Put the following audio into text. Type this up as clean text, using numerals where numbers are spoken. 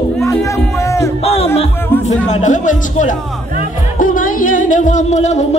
Mama, nze kandabe bwe nkikola. Kuba ye ne bwamulaba.